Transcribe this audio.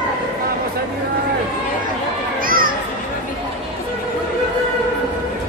Vamos, Aníbal.